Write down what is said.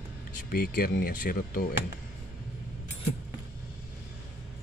Speaker niya 02N.